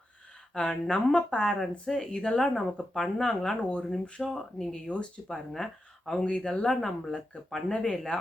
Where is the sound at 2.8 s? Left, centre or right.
Left.